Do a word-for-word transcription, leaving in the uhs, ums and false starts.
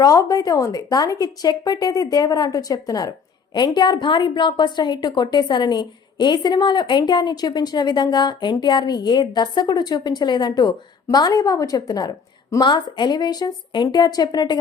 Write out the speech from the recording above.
Rob అయితే ఉంది. దానికి చెక్ పెట్టేది దేవర అంటూ చెప్తున్నారు. ఎన్టీఆర్ భారీ బ్లాక్ బస్టర్ హిట్ కొట్టేశారని, ఈ సినిమాలో ఎన్టీఆర్ ని చూపించిన విధంగా ఎన్టీఆర్ ని ఏ దర్శకుడు చూపించలేదంటూ బాలయ్యబాబు చెప్తున్నారు. మాస్ ఎలివేషన్స్ ఎన్టీఆర్ చెప్పినట్టుగా.